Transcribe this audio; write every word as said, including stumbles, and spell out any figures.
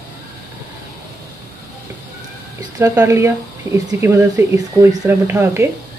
इस तरह कर लिया। फिर इसी की मदद से इसको इस तरह बैठा के।